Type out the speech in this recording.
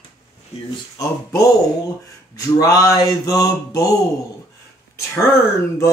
Here's a bowl. Dry the bowl. Turn the